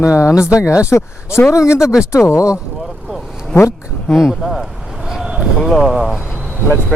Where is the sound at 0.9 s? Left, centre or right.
Left.